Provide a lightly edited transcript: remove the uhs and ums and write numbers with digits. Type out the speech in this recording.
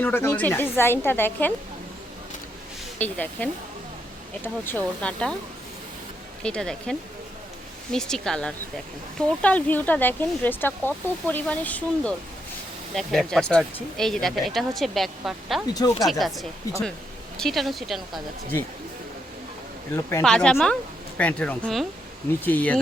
নিচের ডিজাইনটা দেখেন, এই দেখেন, এটা হচ্ছে ওড়নাটা। এটা দেখেন মিষ্টি কালার, দেখেন টোটাল ভিউটা দেখেন, ড্রেসটা কত পরিমাণে সুন্দর দেখেন। জাস্ট এই যে দেখেন, এটা হচ্ছে ব্যাক পার্টটা, ঠিক আছে, ছিটানো ছিটানো কাজ আছে। জি, এটা পাজামা, প্যান্টের অংশ, নিচে ইয়ে।